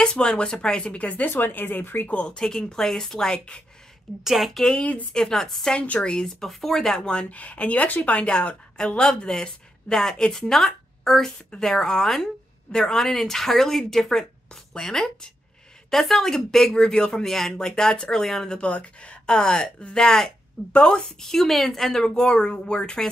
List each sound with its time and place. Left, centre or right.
0.0 s speech: left
0.9 s a woman's voice: left
1.3 s speech: left
2.2 s speech: left
4.2 s a woman's voice: centre
5.1 s speech: centre
5.7 s a woman's voice: left
6.1 s speech: centre
7.2 s a woman's voice: left; by 18.5 s centre
18.5 s speech: left
20.0 s speech: centre
20.7 s speech: left
21.2 s speech: centre
22.1 s speech: centre